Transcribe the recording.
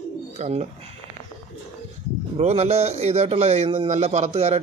കണ്ണ് ബ്രോ നല്ല ഇതായിട്ടുള്ള നല്ല പറത്തുകാരായിട്ട്.